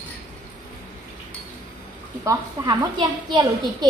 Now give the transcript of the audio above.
Tsis pom, has muab cia, cia lawv cem cem.